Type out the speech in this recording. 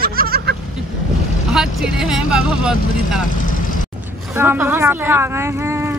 बहुत चिड़े हैं बाबा, बहुत बुरी तरह। तो हम लोग यहाँ पे आ गए हैं।